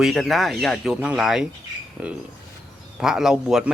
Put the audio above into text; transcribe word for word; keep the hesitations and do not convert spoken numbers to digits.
ยกันได้ญาติโยมทั้งหลายเออ พระเราบวช